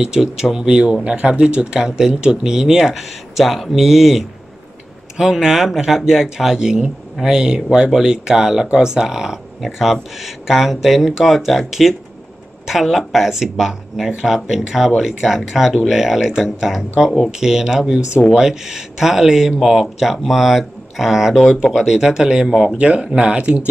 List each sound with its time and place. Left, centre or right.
0.0 s speech: centre